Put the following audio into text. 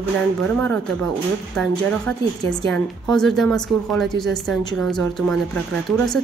Bilan bir marotaba urib, tan jarohati yetkazgan. Hozirda mazkur holat yuzasidan Chilonzor tumani prokuraturasi.